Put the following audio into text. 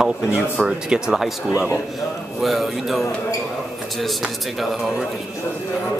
Helping you to get to the high school level? Well, you know, it just take a lot of hard work.